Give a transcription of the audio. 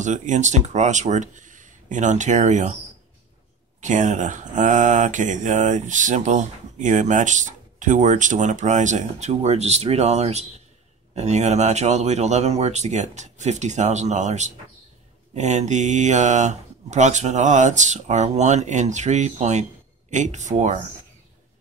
The instant crossword in Ontario, Canada. Okay, simple. You match two words to win a prize. Two words is $3, and you got to match all the way to 11 words to get $50,000. And the approximate odds are 1 in 3.84.